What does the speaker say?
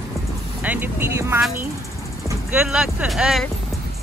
Undefeated mommy. Good luck to us.